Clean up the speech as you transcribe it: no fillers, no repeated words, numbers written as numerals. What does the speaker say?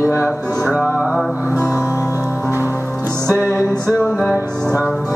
You have to try to say until next time.